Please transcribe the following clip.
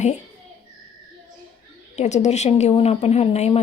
आहे. त्याचं दर्शन घेऊन आपण हरणाई.